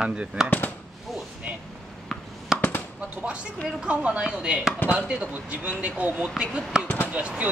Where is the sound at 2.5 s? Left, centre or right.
Left.